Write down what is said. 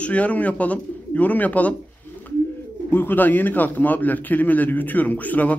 Yorum yapalım. Yorum yapalım. Uykudan yeni kalktım abiler. Kelimeleri yutuyorum. Kusura bak.